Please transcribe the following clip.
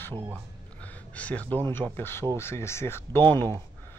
Ser dono de uma pessoa, ou seja, ser dono.